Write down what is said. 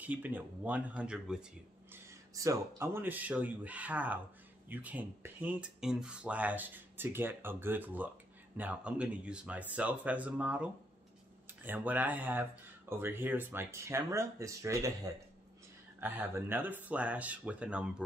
Keeping it 100 with you. So I want to show you how you can paint in Flash to get a good look. Now I'm going to use myself as a model. And what I have over here is my camera is straight ahead. I have another flash with an umbrella.